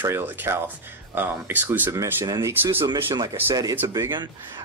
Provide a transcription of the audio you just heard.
Trail of Calth exclusive mission. And the exclusive mission, like I said, it's a big one.